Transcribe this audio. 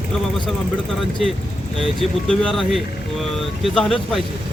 बाबासाहेब आंबेडकरांचे जे बुद्धविहार आहे ते झालंच पाहिजे.